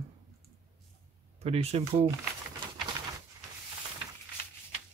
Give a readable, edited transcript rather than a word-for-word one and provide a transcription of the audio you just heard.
Pretty simple.